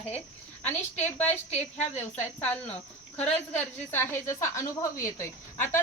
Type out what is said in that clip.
आहेत आणि step by step ह्या व्यवसायात चालणं खरंच गरजेचं आहे. जसा अनुभव येतोय आता.